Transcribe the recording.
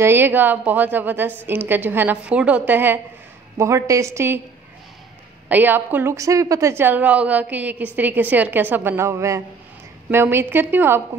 जाइएगा, बहुत ज़बरदस्त इनका जो है ना फूड होता है, बहुत टेस्टी। ये आपको लुक से भी पता चल रहा होगा कि ये किस तरीके से और कैसा बना हुआ है। मैं उम्मीद करती हूँ आपको।